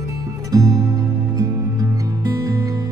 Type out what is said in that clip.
(no speech)